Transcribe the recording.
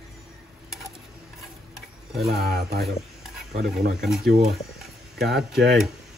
Thế là ta có được một nồi canh chua cá trê.